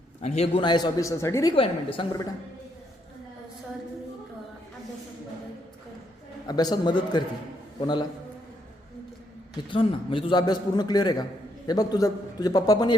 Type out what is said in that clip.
आणि हे गुण IAS ऑफिसरसाठी रिक्वायरमेंट आहे. सांग बरं बेटा. सर, मी अभ्यासात मदत करतो. अभ्यासात मदत करते. कोणाला? मित्रांना. म्हणजे तुझा अभ्यास पूर्ण क्लिअर आहे का? हे बघ, तुझे पप्पा पण.